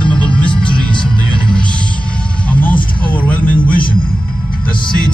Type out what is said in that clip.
Mysteries of the universe, a most overwhelming vision, the sage.